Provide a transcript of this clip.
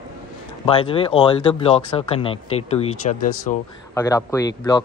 By the way, all the blocks are connected to each other, so अगर आपको एक block